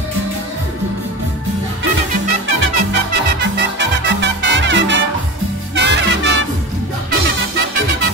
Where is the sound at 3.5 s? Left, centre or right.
Right.